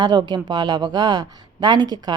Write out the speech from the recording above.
అనారోగ్యం పాలవగా దానికి.